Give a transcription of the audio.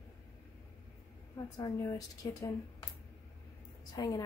That's our newest kitten. It's hanging